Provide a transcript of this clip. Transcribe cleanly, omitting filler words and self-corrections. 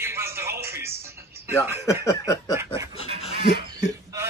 Irgendwas drauf ist. Ja.